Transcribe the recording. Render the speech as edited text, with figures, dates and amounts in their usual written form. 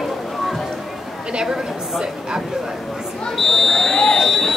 I never become sick after that.